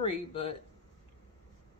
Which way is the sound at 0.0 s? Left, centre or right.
Centre.